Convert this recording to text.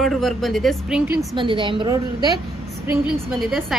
Work ಬಂದಿದೆ, ಸ್ಪ್ರಿಂಕ್ಲಿಂಗ್ಸ್ ಬಂದಿದೆ, embroidery ಸ್ಪ್ರಿಂಕ್ಲಿಂಗ್ಸ್ ಬಂದಿದೆ.